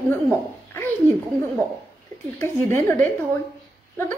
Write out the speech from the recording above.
Ngưỡng mộ, ai nhìn cũng ngưỡng mộ. Thế thì cái gì đến nó đến thôi. Nó.